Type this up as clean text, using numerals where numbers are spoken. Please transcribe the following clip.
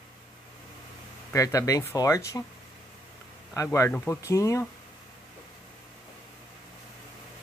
Aperta bem forte. Aguarda um pouquinho.